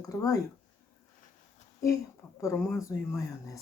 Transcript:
Закриваю і промазую майонез.